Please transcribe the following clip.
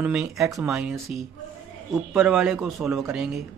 में x minus सी, ऊपर वाले को सोल्व करेंगे।